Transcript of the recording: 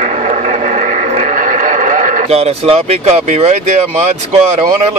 Got a sloppy copy right there, Mod Squad, Honolulu.